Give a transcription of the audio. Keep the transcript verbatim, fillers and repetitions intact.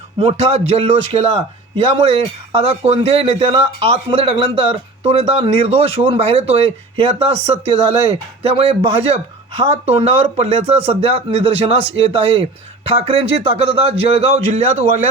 मोठा जल्लोष केला. यामुळे आता कोणत्याही नेत्यांना आतमध्ये टाकल्यानंतर तो नेता निर्दोष होऊन बाहेर येतोय हे आता सत्य झालंय. त्यामुळे भाजप हा तोंडावर पडल्याचं सध्या निदर्शनास येत आहे. ठाकरेंची ताकद आता जळगाव जिल्ह्यात वाढल्या.